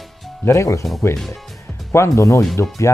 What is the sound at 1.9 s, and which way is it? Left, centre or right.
Speech, left.